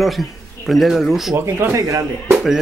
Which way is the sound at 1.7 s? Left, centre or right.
Right.